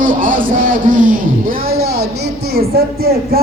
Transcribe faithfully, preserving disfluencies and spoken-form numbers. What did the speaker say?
ಆಜಾದಿ. ನ್ಯಾಯ, ನೀತಿ, ಸತ್ಯ.